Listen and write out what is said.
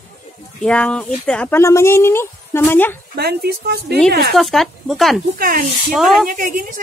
Yang itu apa namanya ini nih? Namanya? Bahan viskos beda. Ini viskos kan? Bukan. Bukan. Ya, oh. Bahannya kayak gini.